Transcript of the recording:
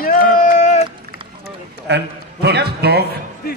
En Bert Dog.